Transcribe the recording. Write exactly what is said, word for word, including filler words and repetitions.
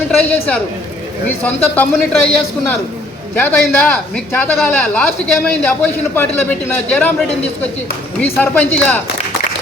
Try చేశారు, మీ సొంత తమ్ముని ట్రై చేసుకున్నారు. చేత అయిందా? మీకు చేతకాలే. లాస్ట్కి ఏమైంది? అపోజిషన్ పార్టీలో పెట్టిన జయరాం రెడ్డిని తీసుకొచ్చి మీ సర్పంచ్గా.